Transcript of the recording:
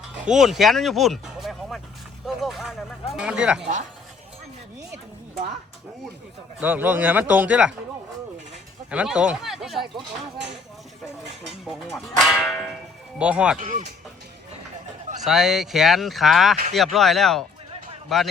พูนแขนมันอยู่พูน มันที่ล่ะ ลงให้มันตรงที่ล่ะ ให้มันตรง บ่ฮอด ใส่แขนขาเรียบร้อยแล้ว